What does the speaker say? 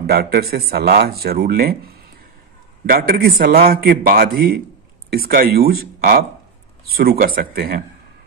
Doctor से सलाह जरूर लें। डॉक्टर की सलाह के बाद ही इसका यूज आप शुरू कर सकते हैं।